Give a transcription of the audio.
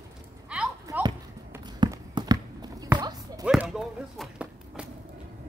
Out? Nope. You lost it. Wait, I'm going this way.